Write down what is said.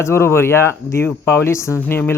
त्याचबरोबर या दीपावली स्नेहमिलन.